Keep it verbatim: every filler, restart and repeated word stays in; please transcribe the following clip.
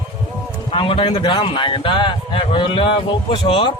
আমারটা কিন্তু গ্রাম না, এটা এক হইলে শহর।